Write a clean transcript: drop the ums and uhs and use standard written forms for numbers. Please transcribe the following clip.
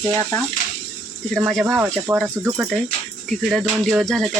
ते आता तिकडे माझ्या भावाच्या पोराचं दुखत आहे. तिकडे 2 दिवस झालं.